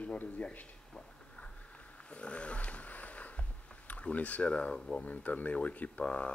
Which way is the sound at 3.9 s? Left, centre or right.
Left.